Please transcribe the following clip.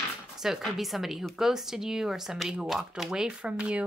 So it could be somebody who ghosted you or somebody who walked away from you.